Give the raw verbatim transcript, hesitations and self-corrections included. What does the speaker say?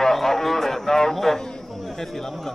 Heti lam kan.